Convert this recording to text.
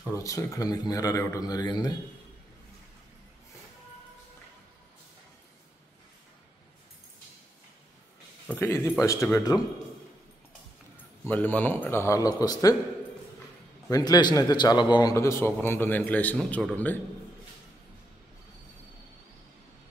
చూడవచ్చు, ఇక్కడ మీకు మిర్రర్ ఇవ్వడం జరిగింది. ఓకే, ఇది ఫస్ట్ బెడ్రూమ్. మళ్ళీ మనం ఇక్కడ హాల్లోకి వస్తే వెంటిలేషన్ అయితే చాలా బాగుంటుంది, సూపర్ ఉంటుంది వెంటిలేషన్. చూడండి.